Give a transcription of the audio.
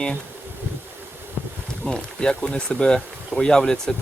Ну, як вони себе проявлять, це.